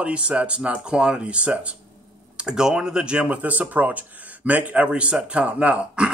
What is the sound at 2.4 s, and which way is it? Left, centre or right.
Speech, centre.